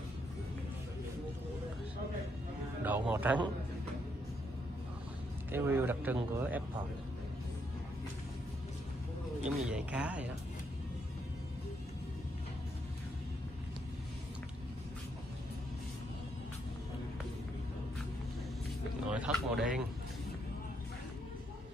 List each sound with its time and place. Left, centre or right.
2.8 s speech: centre
5.5 s speech: centre
9.7 s speech: centre
19.0 s a sound: centre